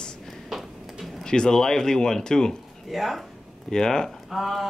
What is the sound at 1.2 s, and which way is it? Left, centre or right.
Speech, centre.